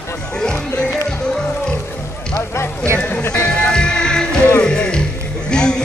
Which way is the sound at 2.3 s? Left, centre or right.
Left.